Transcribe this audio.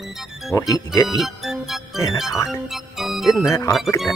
Want heat, you get heat. Man, that's hot. Isn't that hot? Look at that.